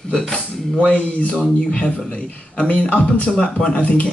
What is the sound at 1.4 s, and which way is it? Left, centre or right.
Speech, left.